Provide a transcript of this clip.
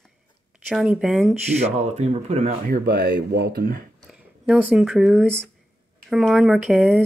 Johnny Bench. He's a Hall of Famer. Put him out here by Walton. Nelson Cruz. German Marquez.